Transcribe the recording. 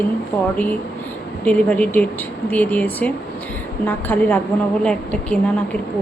পরই delivery date দিয়ে দিয়েছে। নাক খালি রাখবো না বলে একটা কেনা নাকের।